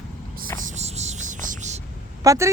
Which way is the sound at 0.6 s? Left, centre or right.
Right.